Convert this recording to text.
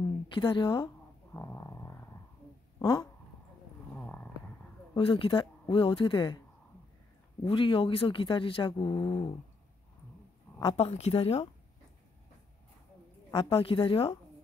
기다려. 어? 여기서 왜 어떻게 돼? 우리 여기서 기다리자고. 아빠가 기다려? 아빠 기다려?